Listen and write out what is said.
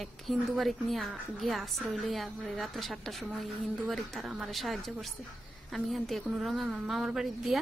এক হিন্দু বাড়িতে নিয়ে গিয়ে আশ্রয় লইয়া পরে রাত্রে 7টার সময় হিন্দু বাড়িতে তারা আমার সাহায্য করছে। আমি এখান থেকে কোনো রকমে আমার মামার বাড়িতে গিয়া।